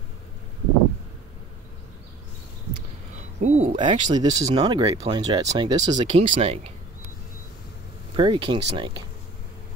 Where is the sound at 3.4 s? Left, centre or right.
Right.